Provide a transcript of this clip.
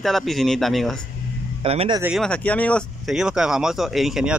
Está la piscinita, amigos. Realmente seguimos aquí, amigos. Seguimos con el famoso ingeniero.